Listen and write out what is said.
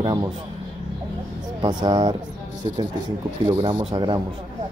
Gramos, pasar 75 kilogramos a gramos.